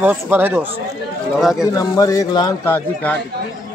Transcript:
बहुत सुपर है दोस्त। लौकी नंबर 1 लान ताजी काट।